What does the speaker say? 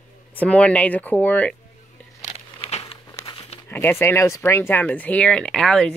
Some more Nasacort. I guess they know springtime is here and allergy